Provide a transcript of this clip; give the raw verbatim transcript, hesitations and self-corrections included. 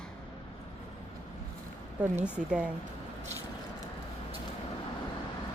ต้นนี้สีแดง